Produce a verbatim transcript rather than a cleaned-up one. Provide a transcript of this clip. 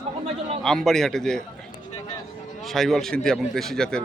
আমবাড়িহাটে যে শাহিওয়াল, সিন্ধি এবং দেশি জাতের।